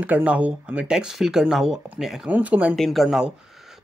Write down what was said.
करना हो, हमें टैक्स फिल करना हो, अपने अकाउंट्स को मेंटेन करना हो।